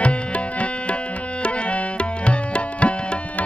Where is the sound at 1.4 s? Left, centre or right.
Left.